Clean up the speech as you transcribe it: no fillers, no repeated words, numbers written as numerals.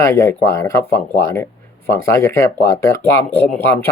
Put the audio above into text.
ใหญ่กว่านะครับ ฝั่งขวาเนี่ยฝั่งซ้ายจะแคบกว่า แต่ความคมความชัด